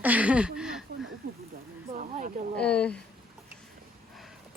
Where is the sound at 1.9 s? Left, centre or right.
Right.